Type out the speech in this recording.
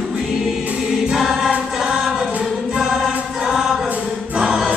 We.